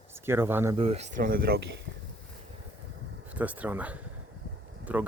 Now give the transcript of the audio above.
Skierowane były w stronę drogi. W tę stronę. Droga.